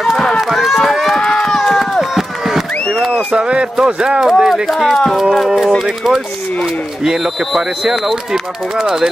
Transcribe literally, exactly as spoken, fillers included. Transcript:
Al parecer. Y vamos a ver, touchdown del equipo de Colts. Y en lo que parecía la última jugada del